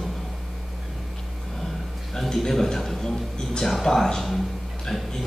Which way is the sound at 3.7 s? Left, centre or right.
Centre.